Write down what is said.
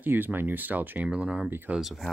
I use my new style Chamberlain arm because of how